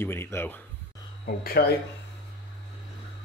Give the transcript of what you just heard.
In it though. Okay.